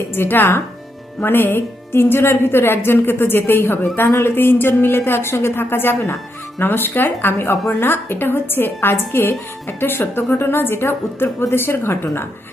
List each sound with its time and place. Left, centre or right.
0.2 s a woman's voice: left